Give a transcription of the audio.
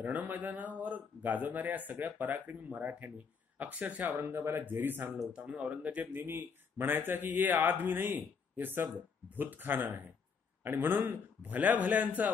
रणमैदानावर गाजवणाऱ्या या सगळ्या पराक्रमी मराठ्यांनी अक्षरशः औरंगजेबाला जेरीस आणलं होतं. म्हणून औरंगजेब नेहमी म्हणायचा की ये आदमी नहीं, ये सब भूतखाना है. आणि म्हणून भल्या भल्यांचा.